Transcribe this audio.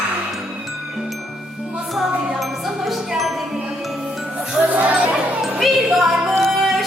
Masal dünyamıza hoş geldiniz. Bir varmış,